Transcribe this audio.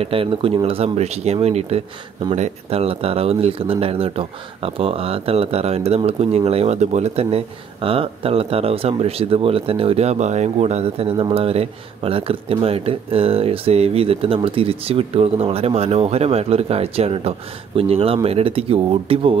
ആയിട്ടായിരുന്നു കുഞ്ഞുങ്ങളെ സംരക്ഷിക്കാൻ വേണ്ടിയിട്ട് നമ്മുടെ തള്ളത്താറാവ് നിൽക്കുന്നുണ്ടായിരുന്നു കേട്ടോ. അപ്പോൾ ആ തള്ളത്താറാവിന്റെ നമ്മൾ കുഞ്ഞുങ്ങളെയും അതുപോലെ തന്നെ ആ തള്ളത്താറാവ് സംരക്ഷിച്ചതുപോലെ തന്നെ ഒരു അപായം കൂടാതെ തന്നെ നമ്മളവരെ വളരെ കൃത്യമായിട്ട് സേവ് ചെയ്തിട്ട് നമ്മൾ തിരിച്ച് വിട്ടു കൊടുക്കുന്ന വളരെ മനോഹരമായിട്ടുള്ളൊരു കാഴ്ചയാണ് കേട്ടോ. കുഞ്ഞുങ്ങൾ അമ്മയുടെ അടുത്തേക്ക് ഓടി പോകും.